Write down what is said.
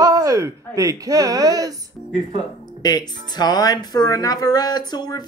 Because it's time for another Ertl review.